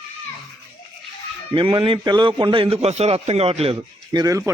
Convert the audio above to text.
మిమ్మల్ని పిలవకుండా ఎందుకు వస్తారో అర్థం కావట్లేదు. మీరు వెళ్ళిపోండి.